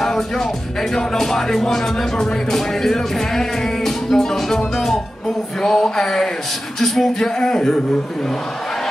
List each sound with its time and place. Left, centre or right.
0.0 s music: centre